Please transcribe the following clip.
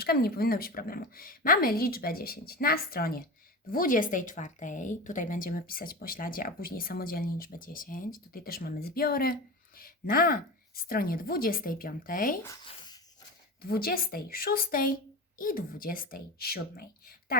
Nie powinno być problemu. Mamy liczbę 10 na stronie 24. Tutaj będziemy pisać po śladzie, a później samodzielnie liczbę 10. Tutaj też mamy zbiory. Na stronie 25, 26 i 27. Tak.